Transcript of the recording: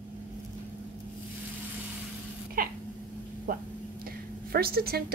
Okay, well, first attempt